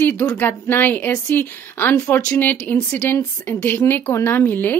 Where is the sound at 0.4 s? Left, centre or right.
Left.